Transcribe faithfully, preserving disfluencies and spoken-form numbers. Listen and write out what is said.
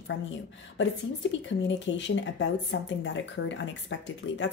From you, but it seems to be communication about something that occurred unexpectedly. That's